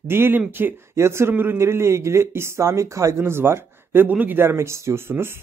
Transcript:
Diyelim ki yatırım ürünleriyle ilgili İslami kaygınız var ve bunu gidermek istiyorsunuz.